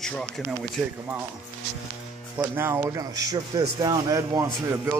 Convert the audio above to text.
Truck, and then we take them out. But now we're gonna strip this down. Ed wants me to build.